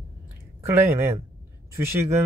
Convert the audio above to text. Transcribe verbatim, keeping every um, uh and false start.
클레인은 주식은